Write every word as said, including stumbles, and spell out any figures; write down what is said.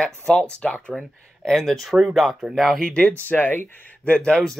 That false doctrine and the true doctrine. Now, he did say that those